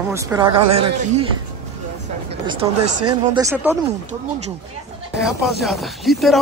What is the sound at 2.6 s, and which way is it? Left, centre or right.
Speech, centre.